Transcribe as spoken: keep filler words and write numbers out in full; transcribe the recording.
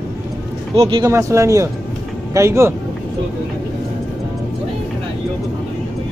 ओ के को मासु लाने हो? गाईको?